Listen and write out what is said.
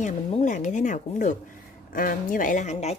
Mình muốn làm như thế nào cũng được. Như vậy là Hạnh đã.